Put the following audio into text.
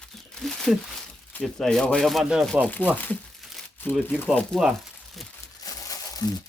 เฮ็ดใส่เอาไว้เอามันเด้อครอบครัว ธุรกิจครอบครัว